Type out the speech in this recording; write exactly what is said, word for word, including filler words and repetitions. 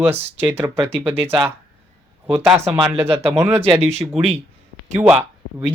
दिवस चैत्र प्रतिपदेचा होता असं मानलं जातं. म्हणूनच या दिवशी गुढी किंवा.